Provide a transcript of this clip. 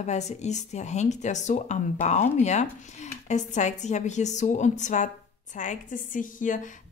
Hängt er so am Baum, ja. Es zeigt sich aber hier so, und zwar zeigt es sich hier,